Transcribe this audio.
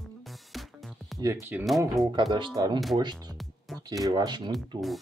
E aqui não vou cadastrar um rosto, porque eu acho muito